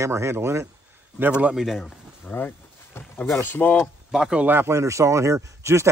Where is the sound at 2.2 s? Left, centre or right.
Left.